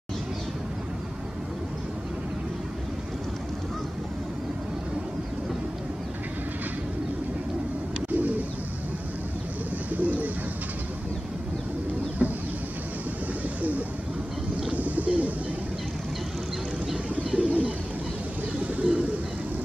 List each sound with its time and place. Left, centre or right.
8.1 s bird: right
9.9 s bird: right
12.2 s chicken: right
13.6 s bird: right
17.1 s bird: right
18.9 s bird: right